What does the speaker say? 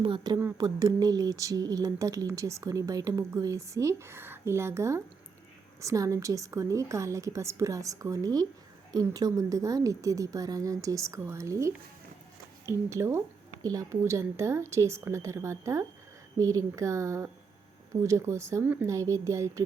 మాత్రం పొద్దున్నే లేచి ఇల్లంతా క్లీన్ చేసుకొని బయట ముగ్గు వేసి ఇలాగా స్నానం చేసుకొని కాళ్ళకి పసుపు రాసుకొని ఇంట్లో ముందుగా నిత్య దీపారాధన చేసుకోవాలి. ఇంట్లో ఇలా పూజ అంతా చేసుకున్న తర్వాత మీరు ఇంకా పూజ కోసం నైవేద్యాలు.